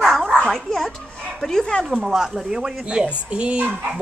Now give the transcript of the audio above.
Around quite yet, but you've handled him a lot, Lydia. What do you think? Yes, he.